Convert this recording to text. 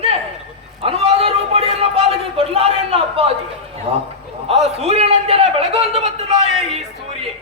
ಅನುವಾದ ರೂಪಡಿಯನ್ನ ಪಾಲಿಗೆ ಕೊಡ್ಲಾರೆನ್ನ ಅಪ್ಪಾಜಿ. ಆ ಸೂರ್ಯನಂತೆನ ಬೆಳಗೊಂದು ಮತ್ತು ನಾಯೇ ಈ ಸೂರ್ಯ.